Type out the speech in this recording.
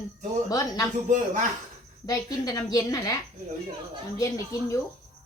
โทร เบิ้ลน้ำ ยูทูบเบอร์มา ได้กินแต่น้ำเย็นนั่นแหละ เออ น้ำเย็นได้กินอยู่